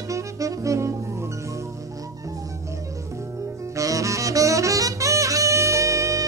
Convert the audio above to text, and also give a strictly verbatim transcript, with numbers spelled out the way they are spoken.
(no speech)